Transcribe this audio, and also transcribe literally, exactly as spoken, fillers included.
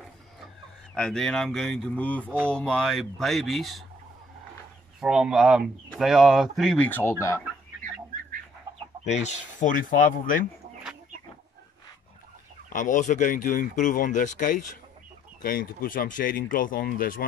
And then I'm going to move all my babies from, um, they are three weeks old now. There's forty-five of them. I'm also going to improve on this cage. Going to put some shading cloth on this one.